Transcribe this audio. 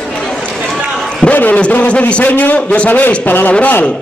Bueno, les drogues de diseño, ya sabéis, pa la Laboral.